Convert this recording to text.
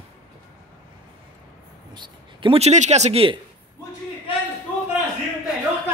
Que multilite que é essa aqui? Multilitênis do Brasil, melhor.